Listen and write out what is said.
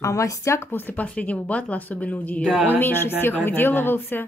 А Мастяк после последнего батла особенно удивил. Да, он меньше всех выделывался.